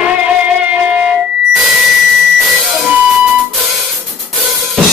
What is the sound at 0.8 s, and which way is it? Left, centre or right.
Music, right.